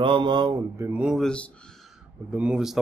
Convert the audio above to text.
وال BIM Movies. وال BIM Movies.